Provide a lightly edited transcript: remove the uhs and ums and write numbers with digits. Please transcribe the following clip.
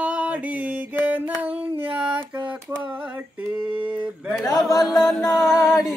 ನಾಡಿಗೆ ನನ್ಯಾಕ ಕೊಟ್ಟಿ, ಬೆಳವಲ ನಾಡಿ.